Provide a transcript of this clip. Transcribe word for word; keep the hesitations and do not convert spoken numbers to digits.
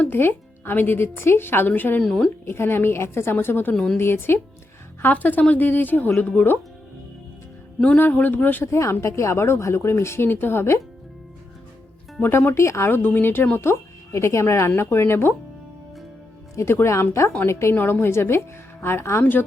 মধ্যে আমি দিয়ে দিচ্ছি স্বাদ অনুসারে নুন। এখানে আমি এক চা চামচের মতো নুন দিয়েছি। হাফ চা চামচ দিয়ে দিয়েছি হলুদ গুঁড়ো। নুন আর হলুদ গুঁড়োর সাথে আমটাকে আবারও ভালো করে মিশিয়ে নিতে হবে। মোটামুটি আরও দু মিনিটের মতো এটাকে আমরা রান্না করে নেব। এতে করে আমটা অনেকটাই নরম হয়ে যাবে। আর আম যত